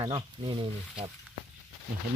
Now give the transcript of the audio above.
เนาะนี่นี่นี่ครับ นี่เห็น